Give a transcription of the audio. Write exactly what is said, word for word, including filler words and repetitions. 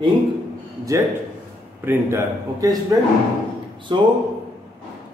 Inkjet printer. Okay student, so.